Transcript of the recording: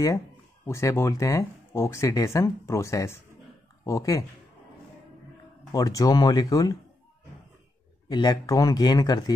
है उसे बोलते हैं oxidation process. Okay, और जो molecule electron gain करती